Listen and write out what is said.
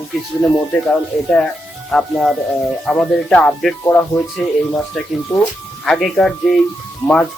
কিছুদিনের মধ্যে, কারণ এটা আপনার আমাদের এটা আপডেট করা হয়েছে। এই মাছটা কিন্তু আগেকার যেই মাছ।